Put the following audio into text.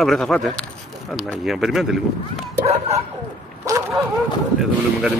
Βρε, θα φάτε. Παναγία, περιμένετε λίγο. Εδώ βλέπουμε κάτι.